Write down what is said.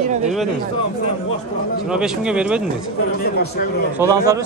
Бербедиңиз. 25 миңге бербедим дейт. Соодаңыздар.